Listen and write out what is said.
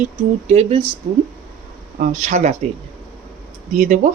2 table spoon সাদা তেল দিয়ে দেবো।